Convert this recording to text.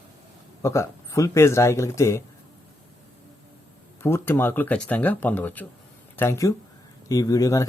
ఒక full page రాయగలిగితే పూర్తి మార్కులు ఖచ్చితంగా పొందవచ్చు. Thank you. ఈ వీడియో కనుక.